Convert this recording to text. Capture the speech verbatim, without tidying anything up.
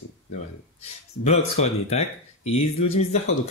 No, blok wschodni, tak? I z ludźmi z zachodu.